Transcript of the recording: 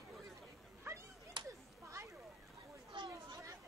How do you get the spiral?